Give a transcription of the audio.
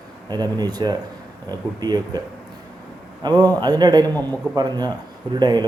അതിലഭിനയിച്ച കുട്ടിയൊക്കെ. അപ്പോൾ അതിന്റെ ഇടയിൽ മമ്മൂക്ക പറഞ്ഞ ഒരു ഡയലോഗ്.